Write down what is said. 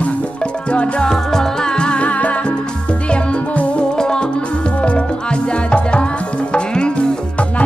Jodoh ulah diembung-embung aja.